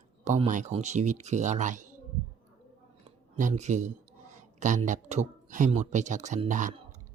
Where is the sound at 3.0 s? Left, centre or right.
Right.